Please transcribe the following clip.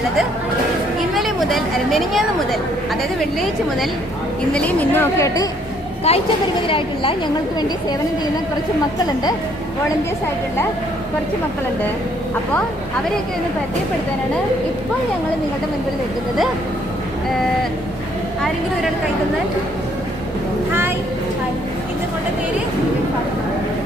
ഉള്ളത്. ഇന്നലെ മുതൽ, അല്ല, മെനിഞ്ഞാന്ന് മുതൽ, അതായത് വെള്ളിയാഴ്ച മുതൽ ഇന്നലെയും ഇന്നും ഒക്കെ ആയിട്ട് കാഴ്ച പരിമിതരായിട്ടുള്ള ഞങ്ങൾക്ക് വേണ്ടി സേവനം ചെയ്യുന്ന കുറച്ച് മക്കളുണ്ട്. വോളണ്ടിയേഴ്സ് ആയിട്ടുള്ള കുറച്ച് മക്കളുണ്ട്. അപ്പോൾ അവരെയൊക്കെ ഒന്ന് പരിചയപ്പെടുത്താനാണ് ഇപ്പോൾ ഞങ്ങൾ നിങ്ങളുടെ മുൻപിൽ നിൽക്കുന്നത്. ആരെങ്കിലും ഒരാൾ കൈ തന്നാൽ. ഹായ് ഹായ്, എന്താ മോളുടെ പേര്?